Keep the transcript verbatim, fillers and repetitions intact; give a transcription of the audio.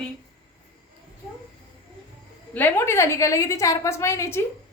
लय मोठी झाली काय लगे ती चार पाच महिन्याची?